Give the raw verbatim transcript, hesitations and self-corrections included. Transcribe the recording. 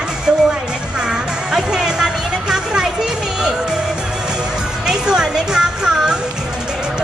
ด้วยนะคะ โอเค ตอนนี้นะคะใครที่มี ในส่วนนะคะของ